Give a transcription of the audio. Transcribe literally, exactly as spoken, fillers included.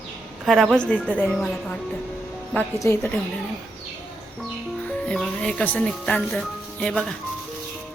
खराबच दिसतं त्याने मला तर वाटतं. बाकीचे इथं ठेवले नाही. हे बघा, हे कसं निघतं. हे बघा.